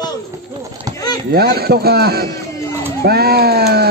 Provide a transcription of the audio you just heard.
Yadtu ka. Bang.